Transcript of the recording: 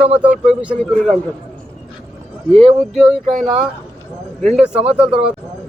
సంవత్సరాల probation period అంటాడు. ఏ ఉద్యోగికైనా 2 సంవత్సరాల తర్వాత.